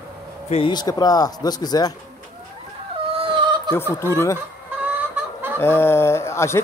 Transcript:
Ver isso, que é pra, se Deus quiser, ter o futuro, né? A gente.